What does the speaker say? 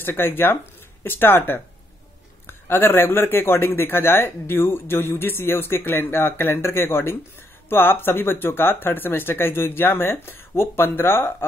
का exam start है। अगर रेगुलर के अकॉर्डिंग देखा जाए, ड्यू जो यूजीसी है उसके कैलेंडर के अकॉर्डिंग, तो आप सभी बच्चों का थर्ड सेमेस्टर का जो एग्जाम है वो 15